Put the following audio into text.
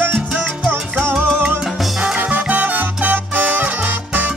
Salsa con sabor.